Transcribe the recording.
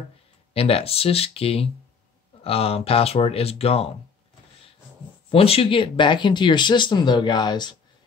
And that Syskey password is gone. Once you get back into your system though, guys,